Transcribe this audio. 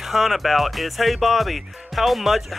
Ton about is, hey Bobby, how